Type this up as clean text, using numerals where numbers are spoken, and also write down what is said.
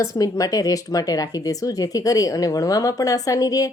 10 minute માટે rest માટે રાખી દઈશું, જેથી કરી અને વણવામાં પણ આસાની રહે.